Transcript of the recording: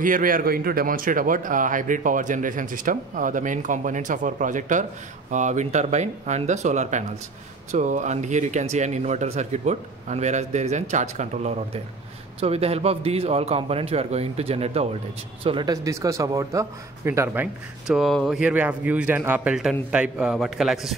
Here we are going to demonstrate about hybrid power generation system. The main components of our project are wind turbine and the solar panels. So, and here you can see an inverter circuit board, and whereas there is a charge controller out there. So with the help of these all components, we are going to generate the voltage. So let us discuss about the wind turbine. So here we have used an Pelton type vertical axis.